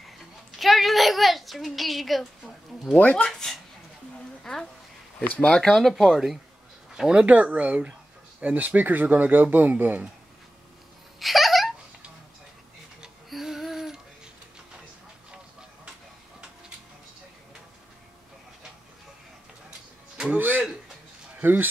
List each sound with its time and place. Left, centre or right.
0.6 s a sound: centre
3.2 s speech: centre
4.4 s a sound: centre
5.6 s speech: centre
6.9 s speech: centre
7.2 s speech: right
11.1 s a sound: centre
13.3 s music: centre
20.3 s music: right
21.4 s speech: right